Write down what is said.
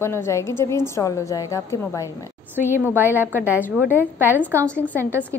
Open हो जाएगी जब ये इंस्टॉल हो जाएगा आपके मोबाइल में। सो ये मोबाइल ऐप का डैशबोर्ड है। Parents counselling centres की।